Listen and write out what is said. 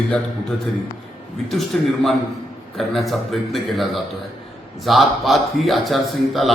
जिल्ह्यात कुठंतरी वितुष्ट निर्माण करण्याचा प्रयत्न केला जातो आहे. जात पात ही आचारसंहिता.